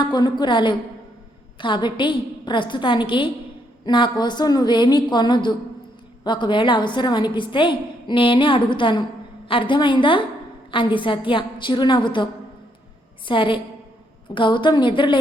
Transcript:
కొనుక్కురాలేవు. కాబట్టి ప్రస్తుతానికి నా కోసం నువ్వేమీ కొనొద్దు. ఒకవేళ అవసరం అనిపిస్తే నేనే అడుగుతాను, అర్థమైందా అంది సత్య చిరునవ్వుతో. సరే. గౌతమ్ నిద్ర.